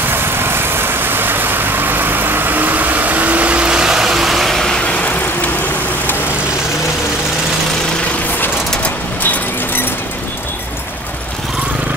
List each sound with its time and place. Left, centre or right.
0.1 s vehicle: right; by 4.7 s centre
4.8 s vehicle: left
8.8 s a sound: left